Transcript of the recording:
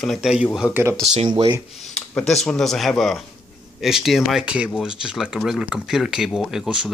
Like that, you will hook it up the same way. But this one doesn't have a HDMI cable. It's just like a regular computer cable. It goes to the